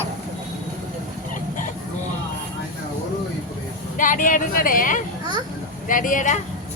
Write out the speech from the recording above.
Daddy ఏడున్నాడే? Daddy ఏడా?